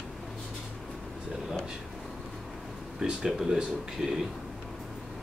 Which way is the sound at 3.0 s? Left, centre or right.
Centre.